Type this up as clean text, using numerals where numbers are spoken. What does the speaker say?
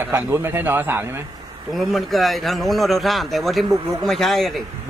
แต่ฝั่งนู้นไม่ใช่นอสามใช่ไหม ตรงนู้นมันก็ทางโน้นนอทท่ามแต่ว่าที่บุกรุกไม่ใช่สิ